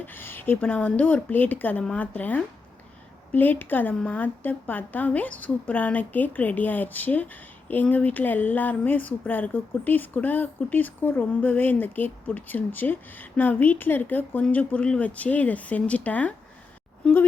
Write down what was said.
இப்போ நான் வந்து ஒரு பிளேட்டுக்கு அதை மாற்றுறேன். பிளேட்டுக்கு அதை மாற்ற பார்த்தாவே சூப்பரான கேக் ரெடி ஆயிடுச்சு. எங்கள் வீட்டில் எல்லாருமே சூப்பராக இருக்குது. குட்டீஸ்க்கும் ரொம்பவே இந்த கேக் பிடிச்சிருந்துச்சி. நான் வீட்டில் இருக்க கொஞ்சம் பொருள் வச்சே இதை செஞ்சிட்டேன். உங்கள்